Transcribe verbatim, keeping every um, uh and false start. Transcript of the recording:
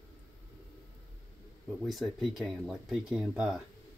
But we say pecan, like pecan pie.